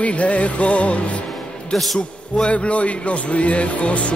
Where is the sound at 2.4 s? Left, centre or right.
Left.